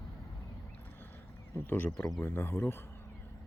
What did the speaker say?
Ну, тоже пробую на горох.